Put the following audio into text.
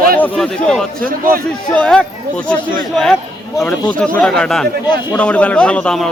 কোয়ালিটিগুলো দেখতে পাচ্ছেন। 2501। 2501, তার মানে 2500 টাকা ডান। মোটামুটি ব্যালেট ভালো দাম।